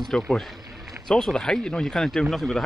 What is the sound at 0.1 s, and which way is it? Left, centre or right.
Speech, centre.